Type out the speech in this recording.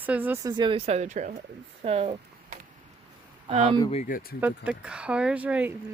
Says this is the other side of the trailhead, so. How do we get to the car? But the car's right